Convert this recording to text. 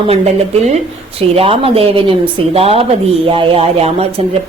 മണ്ഡലത്തിൽ ശ്രീരാമദേവനും സീതാപതിയായ രാമചന്ദ്ര.